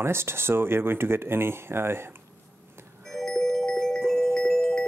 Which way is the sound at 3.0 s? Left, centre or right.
Centre.